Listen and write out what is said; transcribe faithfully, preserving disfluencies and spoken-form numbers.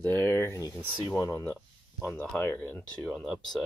There, and you can see one on the on the higher end too, on the upside.